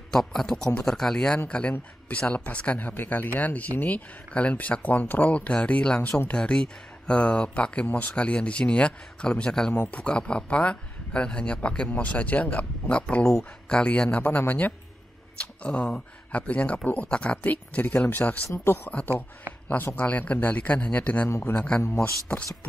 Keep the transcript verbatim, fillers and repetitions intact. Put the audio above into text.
Laptop atau komputer kalian, kalian bisa lepaskan H P kalian di sini, kalian bisa kontrol dari langsung dari eh, pakai mouse kalian di sini ya. Kalau misalnya kalian mau buka apa-apa, kalian hanya pakai mouse saja, nggak nggak perlu kalian apa namanya eh, H P-nya nggak perlu otak-atik. Jadi kalian bisa sentuh atau langsung kalian kendalikan hanya dengan menggunakan mouse tersebut.